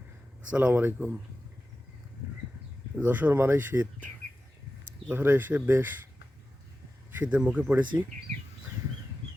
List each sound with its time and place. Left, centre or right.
0.5 s speech: right
2.9 s speech: right
7.2 s speech: centre